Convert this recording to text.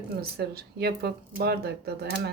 Mısır yapıp bardakta da hemen.